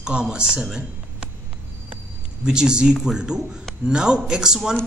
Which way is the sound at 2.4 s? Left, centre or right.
Centre.